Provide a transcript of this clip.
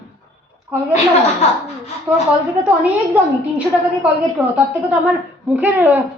Colgate লাগাবে? তোমার কলগেটটা তো অনেক দামি, 300 টাকা দিয়ে কলগেট কেনো, তার থেকে তো আমার মুখের।